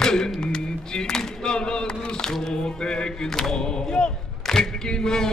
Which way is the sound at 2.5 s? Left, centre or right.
Centre.